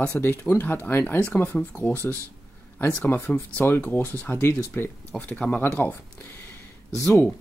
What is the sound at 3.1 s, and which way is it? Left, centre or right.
Speech, left.